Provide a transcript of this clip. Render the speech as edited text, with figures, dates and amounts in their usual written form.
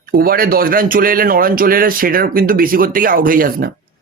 ওভারে 10 রান চলে এলে, 9 রান চলে এলে সেটারও কিন্তু বেশি করতে গিয়ে আউট হয়ে যাস না।